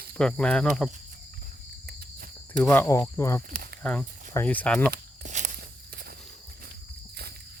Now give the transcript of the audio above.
เปลือกหนาเนาะครับ ถือว่าออกอยู่ครับทางภาคอีสานเนาะ